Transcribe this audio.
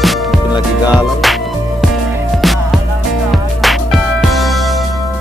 Mungkin lagi galau.